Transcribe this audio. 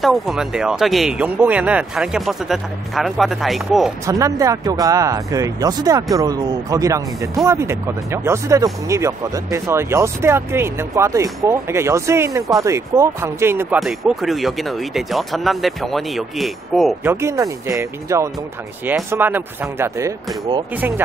다고 보면 돼요. 저기 용봉에는 다른 캠퍼스들 다른 과들 다 있고, 전남대학교가 그 여수대학교로도 거기랑 이제 통합이 됐거든요. 여수대도 국립이었거든. 그래서 여수대학교에 있는 과도 있고, 그러니까 여수에 있는 과도 있고, 광주에 있는 과도 있고, 그리고 여기는 의대죠. 전남대 병원이 여기에 있고, 여기는 이제 민주화운동 당시에 수많은 부상자들 그리고 희생자.